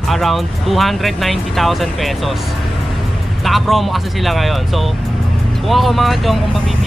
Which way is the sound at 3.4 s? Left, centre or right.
Centre.